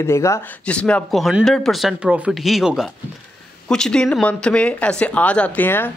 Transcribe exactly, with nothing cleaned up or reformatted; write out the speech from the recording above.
देगा जिसमें आपको hundred percent profit ही होगा। कुछ दिन मंथ में ऐसे आ जाते हैं।